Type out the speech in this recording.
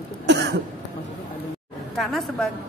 Karena